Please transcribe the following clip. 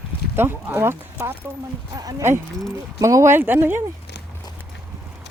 Ito, uwak. Pato man. Ah, ano? Ay, mga wild ano yan eh.